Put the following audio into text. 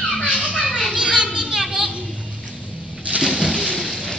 Liatin ya, Dek.